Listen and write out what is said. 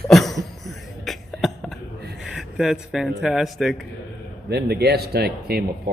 Oh my God. That's fantastic. Then the gas tank came apart.